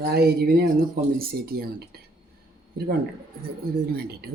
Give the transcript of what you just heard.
ആ എരിവിനെ ഒന്ന് കോമ്പൻസേറ്റ് ചെയ്യാൻ വേണ്ടിയിട്ട്, ഒരു കൺട്രോൾ ഇതിന് വേണ്ടിയിട്ട്.